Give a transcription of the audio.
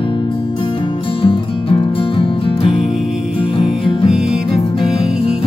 He leadeth me.